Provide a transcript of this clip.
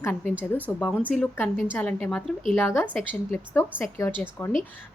కనిపించదు. So bouncy look కనిపించాలంటే మాత్రం ఇలాగా సెక్షన్ క్లిప్స్తో సెక్యూర్ చేసుకోండి.